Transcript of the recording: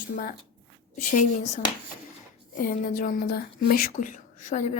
Ben şey bir insanım. Nedir onun adı? Meşgul. Şöyle biraz.